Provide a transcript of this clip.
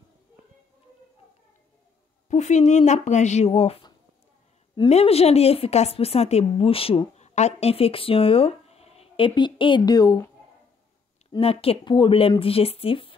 Pou fini, n ap pran jiwòf. Menm jan li efikas pou sante bouch ou ak enfeksyon yo, epi ede w nan kèk pwoblèm dijestif.